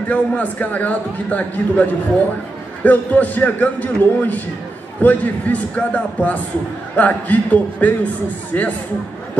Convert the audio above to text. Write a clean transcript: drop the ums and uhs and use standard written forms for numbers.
É o mascarado que tá aqui do lado de fora. Eu tô chegando de longe, foi difícil cada passo. Aqui topei o sucesso.